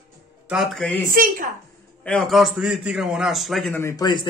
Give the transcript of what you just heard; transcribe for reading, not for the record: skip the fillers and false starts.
Tatka i Sinka! Evo, kao što vidite, igramo naš legendarni PlayStation.